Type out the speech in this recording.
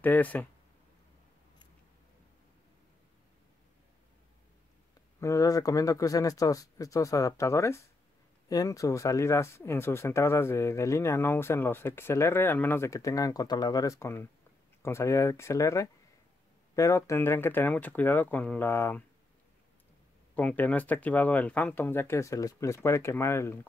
TS. Bueno, yo les recomiendo que usen estos adaptadores en sus salidas, en sus entradas de línea. No usen los XLR, al menos de que tengan controladores con salida de XLR. Pero tendrían que tener mucho cuidado con que no esté activado el Phantom, ya que se les puede quemar el